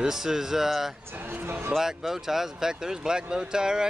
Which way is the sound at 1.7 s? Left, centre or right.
Centre.